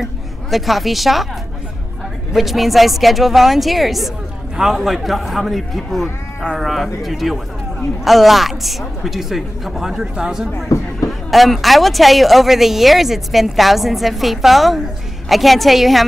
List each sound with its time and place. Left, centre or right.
0.0 s speech: centre
2.3 s speech: centre
10.7 s a sound: left
11.1 s speech: centre